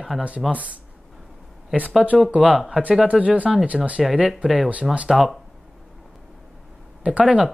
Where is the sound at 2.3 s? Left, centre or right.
Right.